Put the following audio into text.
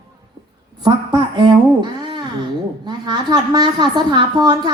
ฟักป้าแอล นะคะ ถัดมาค่ะสถาพรค่ะ